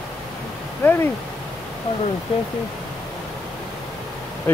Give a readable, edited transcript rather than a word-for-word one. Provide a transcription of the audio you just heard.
Maybe 150.